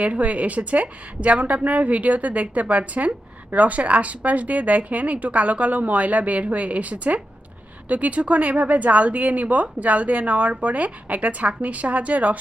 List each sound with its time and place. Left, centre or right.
0.0 s a woman's voice: right